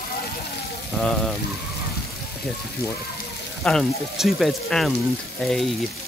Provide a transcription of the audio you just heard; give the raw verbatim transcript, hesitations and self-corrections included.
Um, I guess if you want, and two beds and a.